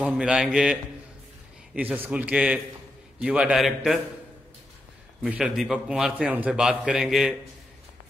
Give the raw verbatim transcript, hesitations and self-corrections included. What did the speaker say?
हम मिलाएंगे इस स्कूल के युवा डायरेक्टर मिस्टर दीपक कुमार से, उनसे बात करेंगे।